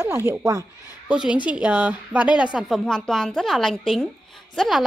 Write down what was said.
Là hiệu quả cô chú anh chị. Và đây là sản phẩm hoàn toàn rất là lành tính, rất là.